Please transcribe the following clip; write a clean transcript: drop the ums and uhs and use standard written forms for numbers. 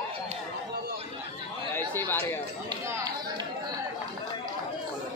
ऐसे ही बाहर गया।